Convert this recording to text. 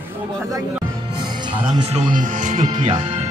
자랑스러운 태극기 앞에.